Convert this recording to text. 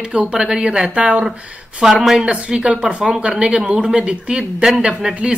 के ऊपर अगर ये रहता है और फार्मा इंडस्ट्री कल परफॉर्म करने के मूड में दिखती है, then definitely.